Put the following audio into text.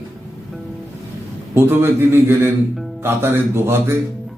প্রথমে তিনি গেলেন কাতারের দোহাতে।